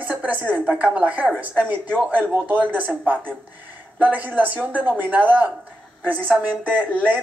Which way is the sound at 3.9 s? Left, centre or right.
Right.